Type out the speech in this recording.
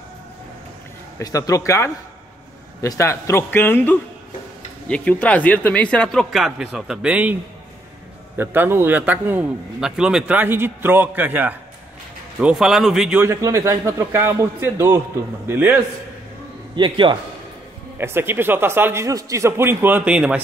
Já está trocado. Já está trocando. E aqui o traseiro também será trocado, pessoal. Tá bem. Já tá na quilometragem de troca já. Eu vou falar no vídeo de hoje a quilometragem para trocar amortecedor, turma. Beleza? E aqui, ó. Essa aqui, pessoal, tá sala de justiça por enquanto ainda, mas